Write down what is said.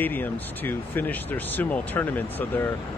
Stadiums to finish their sumo tournament, so they're